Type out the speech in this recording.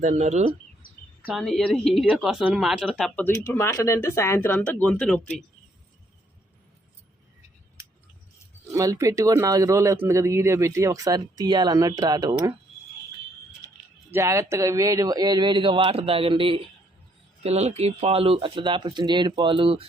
అన్నారు. కానీ ఏదో వీడియో కోసం అని మాట్లాడ తప్పదు. ఇప్పుడు మాట్లాడంటే సాయంత్రం అంతా గొంతు నొప్పి. మళ్ళీ పెట్టి కూడా 4 రోజులు అవుతుంది కదా వీడియో పెట్టి, ఒకసారి తీయాలన్నట్టు రావటం. జాగ్రత్తగా వేడి వేడి వేడిగా వాటర్ తాగండి. పిల్లలకి పాలు అట్లా దాపెట్టండి, వేడి పాలు.